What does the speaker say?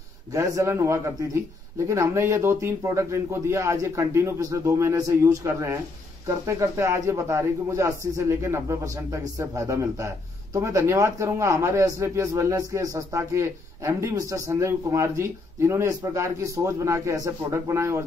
Gas जलन हुआ करती थी, लेकिन हमने ये 2-3 प्रोडक्ट इनको दिया। आज ये कंटिन्यू पिछले 2 महीने से यूज कर रहे हैं। करते करते आज ये बता रही है कि मुझे 80 से लेकर 90% तक इससे फायदा मिलता है। तो मैं धन्यवाद करूंगा हमारे एसलेपियस वेलनेस के संस्था के एमडी मिस्टर संजय कुमार जी, जिन्होंने इस प्रकार की सोच बना के ऐसे प्रोडक्ट बनाए और।